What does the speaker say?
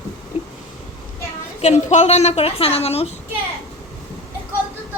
কেন ফল রান্না করে খায় না মানুষ?